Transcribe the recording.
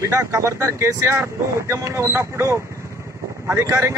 బిడ్డ ఖబర్దార్ కేసీఆర్, నువ్వు ఉద్యమంలో ఉన్నప్పుడు అధికారంగా.